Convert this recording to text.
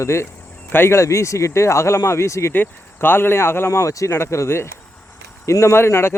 கைகளை வீசிக்கிட்டு அகலமாக வீசிக்கிட்டு கால்களையும் அகலமாக வச்சு நடக்கிறது. இந்த மாதிரி நடக்கிற.